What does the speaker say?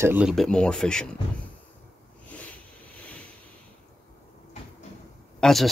It a little bit more efficient. As I